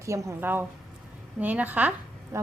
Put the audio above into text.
เทียมของเรา นี่นะคะเรา